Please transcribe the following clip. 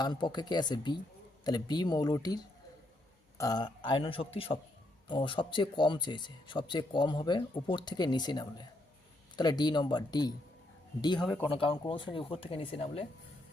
ডান পক্ষে কে আছে? বি। তাহলে বি মৌলটির আয়নন শক্তি সবচেয়ে কম চেয়েছে, সবচেয়ে কম হবে উপর থেকে নিচে নামলে। তাহলে ডি নম্বর, ডি হবে কোনো কারণ কোনো শ্রেণীর উপর থেকে নিচে নামলে।